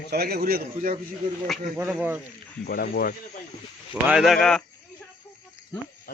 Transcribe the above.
সবাইকে ঘুরিয়ে দেবো। খোঁজাখুঁজি করবো। বরাবর। বরাবর। ভাই দেখা।